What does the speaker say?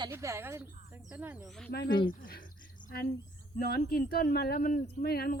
รีบแดดก็นั่นอยู่มัน ไม่ อันหนอนกินต้นมันแล้วมันไม่งั้นมัน